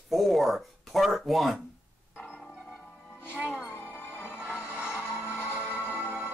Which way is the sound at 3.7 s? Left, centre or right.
Left.